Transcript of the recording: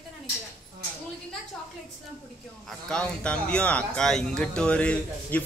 நினைக்கிறேன். உங்களுக்கு என்ன சாக்லேட்ஸ்லாம் பிடிக்கும்? அக்காவும் தம்பியும் அக்கா இங்கிட்டு ஒரு கிஃப்ட்.